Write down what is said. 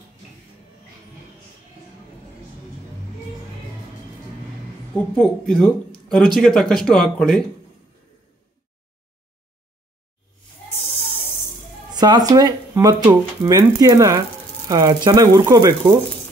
ಉಪ್ಪು ಇದು ರುಚಿಗೆ ತಕ್ಕಷ್ಟು ಹಾಕ್ಕೊಳ್ಳಿ. ಸಾಸಿವೆ ಮತ್ತು ಮೆಂತ್ಯನ ಚೆನ್ನಾಗಿ ಹುರ್ಕೋಬೇಕು.